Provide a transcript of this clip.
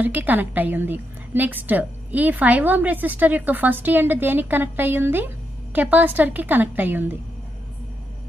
కి కనెక్ట్ అయ్యింది. నెక్స్ట్ ఈ 5 ఓమ్ రెసిస్టర్ యొక్క ఫస్ట్ ఎండ్ దేనికి కనెక్ట్ అయ్యింది? కెపాసిటర్కి కనెక్ట్ అయ్యింది.